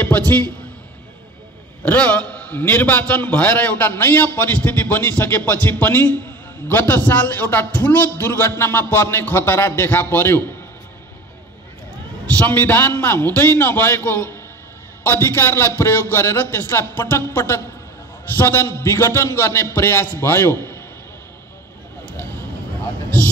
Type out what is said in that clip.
पछि र निर्वाचन भएर एउटा नयाँ परिस्थिति बनिसकेपछि पनि गत साल एउटा ठुलो दुर्घटनामा पर्ने खतरा देखा पर्यो। संविधानमा हुँदै नभएको अधिकारलाई प्रयोग गरेर त्यसलाई पटक पटक सदन विघटन गर्ने प्रयास भयो।